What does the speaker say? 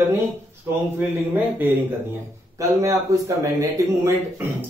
करनी, strong fielding में pairing करनी है। कल मैं आपको इसका मैग्नेटिक मोमेंट,